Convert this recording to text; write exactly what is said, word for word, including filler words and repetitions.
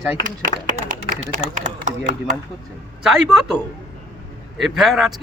চাইছেন সেটা সেটা চাইছেন? সিবিআই ডিমান্ড করছেন? চাইবো তো। এফআইআর আজকে।